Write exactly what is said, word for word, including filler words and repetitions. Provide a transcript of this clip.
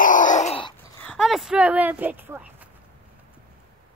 I'm a strawberry pitchfork.